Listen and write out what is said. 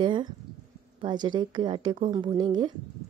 बाजरे के आटे को हम भूनेंगे।